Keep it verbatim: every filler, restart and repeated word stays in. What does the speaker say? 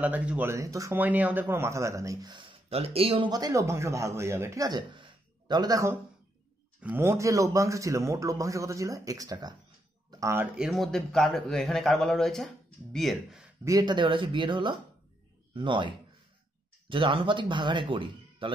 আলাদা কিছু বলেনি, তো সময় নিয়ে আমাদের কোনো মাথা ব্যথা নেই। তাহলে এই অনুপাতে লভ্যাংশ ভাগ হয়ে যাবে, ঠিক আছে। তাহলে দেখো মোট যে লভ্যাংশ ছিল, মোট লভ্যাংশ কত ছিল? এক্স টাকা। আর এর মধ্যে কার, এখানে কার বলা রয়েছে? বিয়ের, বিয়েরটা দেওয়া রয়েছে, বিয়ের হলো নয়। যদি আনুপাতিক ভাগাড়ে করি তাহলে।